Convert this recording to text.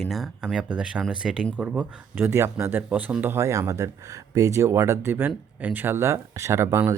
না, আমি আপনাদের সামনে সেটিং করব। যদি আপনাদের পছন্দ হয় আমাদের পেজে অর্ডার দিবেন, ইনশাল্লাহ সারা বাংলাদেশ।